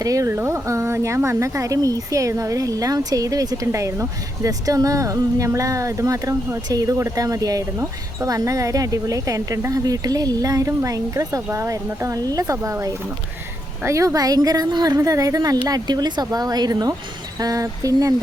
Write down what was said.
അത്രയേ ഉള്ളൂ. ഞാൻ വന്ന കാര്യം ഈസി ആയിരുന്നു. അവരെല്ലാം ചെയ്ത് വെച്ചിട്ടുണ്ടായിരുന്നു. ജസ്റ്റ് ഒന്ന് നമ്മൾ ഇത് മാത്രം ചെയ്ത് കൊടുത്താൽ മതിയായിരുന്നു. അപ്പോൾ വന്ന കാര്യം അടിപൊളിയായി കഴിഞ്ഞിട്ടുണ്ട്. ആ വീട്ടിലെല്ലാവരും ഭയങ്കര സ്വഭാവമായിരുന്നു കേട്ടോ, നല്ല സ്വഭാവമായിരുന്നു. അയ്യോ ഭയങ്കര എന്ന് പറഞ്ഞത്, അതായത് നല്ല അടിപൊളി സ്വഭാവമായിരുന്നു. പിന്നെന്താ.